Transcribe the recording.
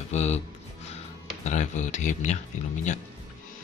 Driver thêm nhá thì nó mới nhận.